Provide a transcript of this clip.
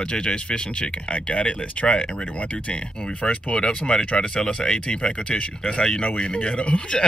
JJ's Fish and Chicken. I got it. Let's try it and rate it 1 through 10. When we first pulled up, somebody tried to sell us an 18 pack of tissue. That's how you know we in the ghetto.